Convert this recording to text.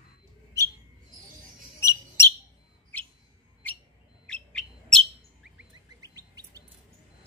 (no speech)